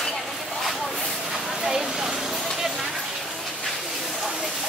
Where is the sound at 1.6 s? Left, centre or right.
Centre.